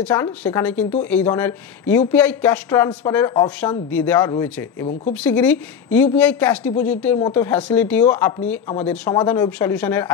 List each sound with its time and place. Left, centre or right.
0.0 s speech: centre